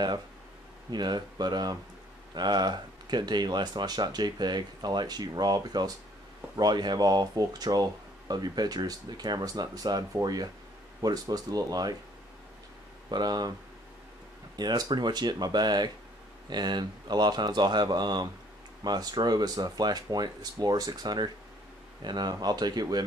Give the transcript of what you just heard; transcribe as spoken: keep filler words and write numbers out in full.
You know, but um, I couldn't tell you the last time I shot JPEG. I like shooting RAW because RAW you have all full control of your pictures. The camera's not deciding for you what it's supposed to look like. But um, yeah, that's pretty much it in my bag. And a lot of times I'll have um, my strobe. It's a Flashpoint Explorer six hundred, and uh, I'll take it with me.